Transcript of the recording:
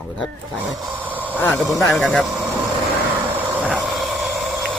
องดูครับได้ไหม ก็หมุนได้เหมือนกันครับ